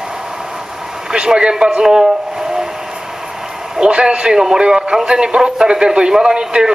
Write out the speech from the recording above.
福島原発の汚染水の漏れは完全にブロックされているといまだに言っている。